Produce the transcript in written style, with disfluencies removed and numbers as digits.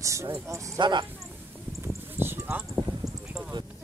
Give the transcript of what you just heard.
下吧。啊。